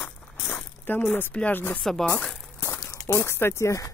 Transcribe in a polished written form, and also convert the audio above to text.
Там у нас пляж для собак. Он, кстати,